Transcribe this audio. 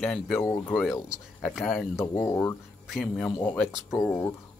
And Bear Grylls attend the world premiere of Explore.